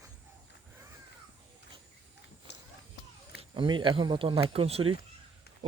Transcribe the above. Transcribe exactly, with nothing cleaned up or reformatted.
আমি এখন বর্তমান নাইক্ষ্যংছড়ি।